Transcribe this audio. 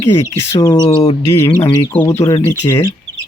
কি কিছু ডিম আমি কবুতরের নিচে।